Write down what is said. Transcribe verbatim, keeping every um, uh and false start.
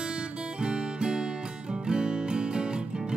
(no speech)